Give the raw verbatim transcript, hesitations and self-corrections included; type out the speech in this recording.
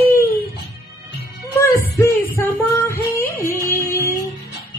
मस्त समा है।